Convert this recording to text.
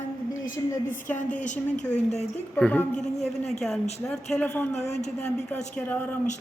Bir eşimle biz kendi eşimin köyündeydik. Babamgilin evine gelmişler. Telefonla önceden birkaç kere aramışlar.